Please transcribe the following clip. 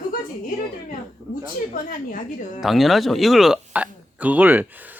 그거지. 예를 들면 묻힐 뻔한 이야기를. 당연하죠. 이걸 그걸.